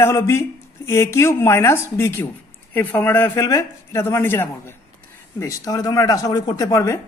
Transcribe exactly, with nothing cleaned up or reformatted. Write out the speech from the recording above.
হলো B, A cube minus B cube, এই ফর্মুলাটা ফেলবে, এটা তোমরা নিজেরা করবে। বেশ, তাহলে তোমরা এটা আশা করি করতে পারবে।